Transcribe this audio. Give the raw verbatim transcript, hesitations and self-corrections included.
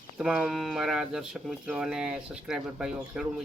તમામ મારા દર્શક મિત્રો અને સબસ્ક્રાઈબર ભાઈઓ, ખેડૂત.